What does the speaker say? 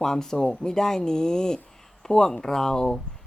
ความโศกมิได้นี้ พวกเรา